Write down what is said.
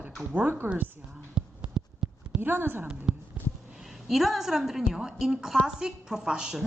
될까? Workers야. 일하는 사람들. 일하는 사람들은요, in classic profession.